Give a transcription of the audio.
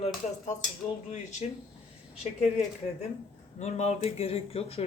Biraz tatsız olduğu için şekeri ekledim. Normalde gerek yok. Şöyle.